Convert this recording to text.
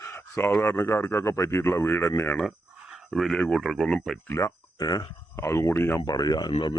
സാധാരണക്കാർക്കൊക്കെ പറ്റിയിട്ടുള്ള വീട് തന്നെയാണ്. വലിയ കൂട്ടർക്കൊന്നും പറ്റില്ല. അതും കൂടി ഞാൻ പറയുക. എന്താണെന്ന്.